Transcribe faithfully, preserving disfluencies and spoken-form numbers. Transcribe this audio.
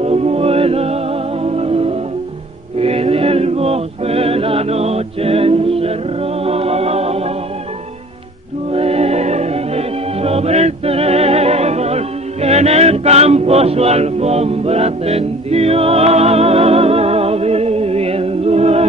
Vuela, que en el bosque la noche encerró. Duerme sobre el trébol que en el campo su alfombra tendió. Viviendo.